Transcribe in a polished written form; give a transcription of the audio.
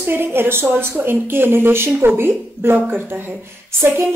Aerosols को इनके inhalation को भी ब्लॉक करता है। सेकेंडली,